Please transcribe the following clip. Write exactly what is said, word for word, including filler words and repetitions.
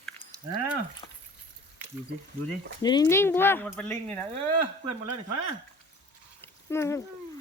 อ้าว ดูสิดูสิ อยู่นิ่งๆบัว ช้างมันเป็นลิงนี่นะเออเปื้อนหมดเลยนี่ถอยมา อืม